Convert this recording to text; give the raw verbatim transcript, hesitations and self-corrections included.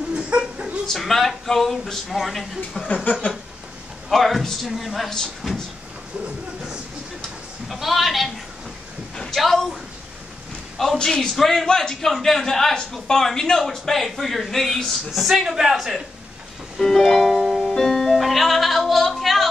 It's a mite cold this morning. Harvesting them icicles. Good morning, Joe. Oh, geez, Gran, why'd you come down to Icicle Farm? You know it's bad for your knees. Sing about it. When I walk out.